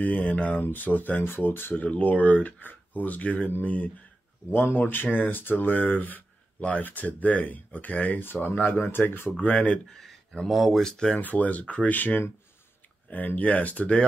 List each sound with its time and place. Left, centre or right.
0.0 s speech: left
4.5 s speech: left
9.4 s speech: centre
9.9 s speech: centre
11.1 s speech: left